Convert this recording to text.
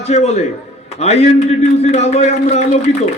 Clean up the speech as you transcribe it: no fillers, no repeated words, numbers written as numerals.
আছে বলে আইএনটিটিইউসির আলোয় আমরা আলোকিত।